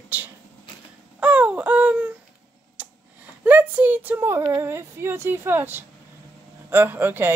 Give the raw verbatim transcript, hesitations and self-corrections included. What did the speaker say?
Oh, um, let's see tomorrow if you're too fat. Uh, okay.